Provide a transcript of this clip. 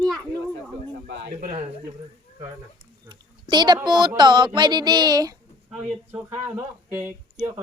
ถือว่าสะดวกสำบาย ตีตะปูตอกไว้ดี เฮาเฮ็ดชั่วคราวเนาะ แค่เกี่ยวข้าว